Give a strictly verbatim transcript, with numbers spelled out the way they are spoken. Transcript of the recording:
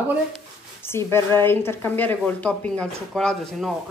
Sì, per intercambiare col topping al cioccolato, se no.